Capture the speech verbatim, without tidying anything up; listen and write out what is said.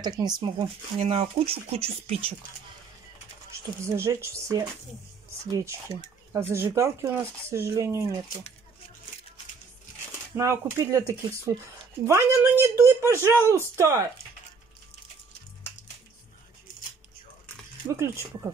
Так не смогу. Мне на кучу-кучу спичек, чтобы зажечь все свечки. А зажигалки у нас, к сожалению, нету. Надо купить для таких случаев. Ваня, ну не дуй, пожалуйста! Выключи пока.